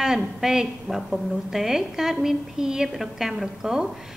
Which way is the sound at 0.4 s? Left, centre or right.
Centre.